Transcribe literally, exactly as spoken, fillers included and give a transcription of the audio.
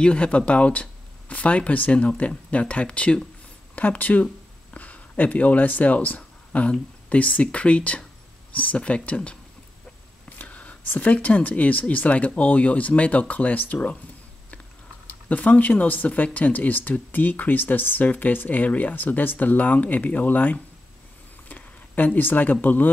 You have about five percent of them. They are type two. Type two alveolar cells, uh, they secrete surfactant. Surfactant is, is like oil, it's made of cholesterol. The function of surfactant is to decrease the surface area. So that's the lung alveoli. And it's like a balloon.